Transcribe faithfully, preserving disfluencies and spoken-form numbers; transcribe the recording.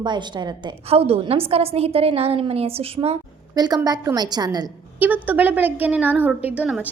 ಇಷ್ಟ ಇರುತ್ತೆ. ಹೌದು, ನಮಸ್ಕಾರ ಸ್ನೇಹಿತರೆ, ನಾನು ನಿಮ್ಮನೆಯ Sushma. Welcome back to my channel. ಇವತ್ತು ಬೆಳ ಬೆಳಗ್ಗೆನೆ ನಾನು ಹೊರಟಿದ್ದು ನಮ್ಮ.